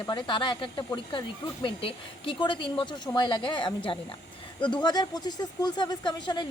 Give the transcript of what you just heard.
পারে। তারা এক একটা পরীক্ষার রিক্রুটমেন্টে কী করে 3 বছর সময় লাগে আমি জানি না। তো 2025-এ স্কুল সার্ভিস কমিশনের।